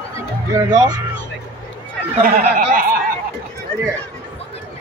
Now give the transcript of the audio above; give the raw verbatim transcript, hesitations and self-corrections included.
You gonna go? You coming back up? Right here.